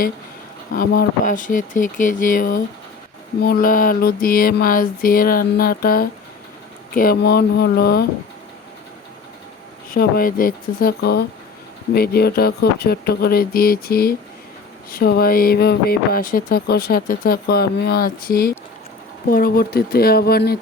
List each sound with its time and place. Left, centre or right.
0.7 s speech: left
9.9 s speech: left